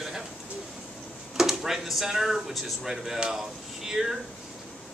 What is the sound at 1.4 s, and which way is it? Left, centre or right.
Speech, centre.